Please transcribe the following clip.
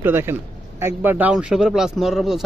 দেখেন একবার ডাউন শেপের প্লাস নরের মতো।